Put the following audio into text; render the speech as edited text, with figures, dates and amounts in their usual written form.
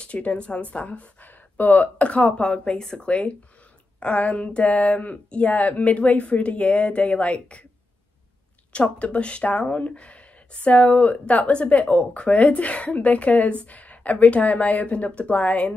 Students and staff, but a car park basically. And yeah, midway through the year they like chopped the bush down. So that was a bit awkward because every time I opened up the blind,